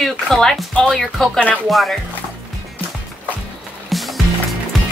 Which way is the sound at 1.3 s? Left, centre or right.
Left.